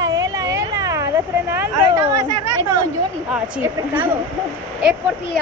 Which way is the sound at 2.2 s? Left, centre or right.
Right.